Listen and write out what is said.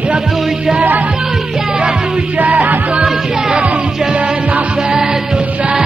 Ratujcie! Ratujcie! Ratujcie! Ratujcie! Ratujcie nasze dusze!